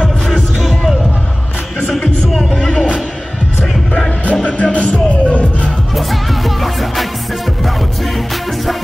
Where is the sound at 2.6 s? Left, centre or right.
Centre.